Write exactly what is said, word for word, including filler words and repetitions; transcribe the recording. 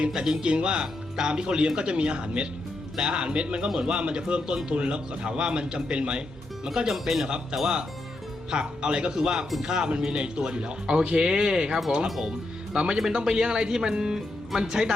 แต่จริง ๆ ว่าตามที่เขาเลี้ยงก็จะมีอาหารเม็ด แต่อาหารเม็ดมันก็เหมือนว่ามันจะเพิ่มต้นทุนแล้วก็ถามว่ามันจำเป็นไหม มันก็จำเป็นนะครับ แต่ว่าผักอะไรก็คือว่าคุณค่ามันมีในตัวอยู่แล้ว โอเคครับผม ครับผม เราไม่จำเป็นต้องไปเลี้ยงอะไรที่มันมันใช้